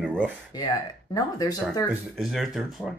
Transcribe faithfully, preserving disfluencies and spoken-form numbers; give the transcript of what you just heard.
The roof. Yeah. No, there's a third. Is, is there a third floor?